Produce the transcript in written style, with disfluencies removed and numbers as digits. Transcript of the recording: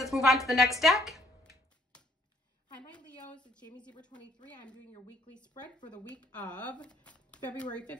Let's move on to the next deck. Hi, my Leos. It's Jamie Zebra 23. I'm doing your weekly spread for the week of February